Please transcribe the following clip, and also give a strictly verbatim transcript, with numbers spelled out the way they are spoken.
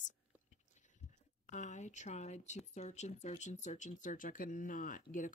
I tried to search and search and search and search. I could not get a